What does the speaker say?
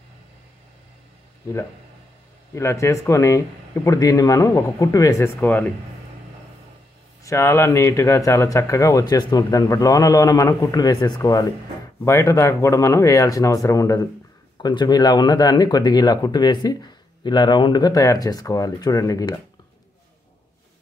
ఇలా ఇలా చేసుకొని ఇప్పుడు దీన్ని మనం ఒక కుట్టు వేసేసుకోవాలి. చాలా నీట్గా చాలా చక్కగా వచ్చేస్తూ ఉంటుంది అనమాట. లోన లోన మనం కుట్లు వేసేసుకోవాలి, బయట దాకా కూడా మనం వేయాల్సిన అవసరం ఉండదు. కొంచెం ఇలా ఉన్నదాన్ని కొద్దిగా ఇలా కుట్టు వేసి ఇలా రౌండ్గా తయారు చేసుకోవాలి. చూడండి ఇలా.